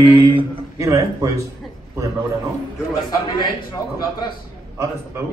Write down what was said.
I res, pues, podem veure, no? Estan vinents, no, vosaltres? Ara, veu?